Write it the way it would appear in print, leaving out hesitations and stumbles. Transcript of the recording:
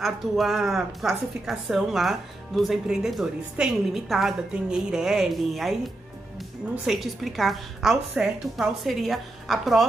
A tua classificação lá dos empreendedores. Tem limitada, tem EIRELI, aí não sei te explicar ao certo qual seria a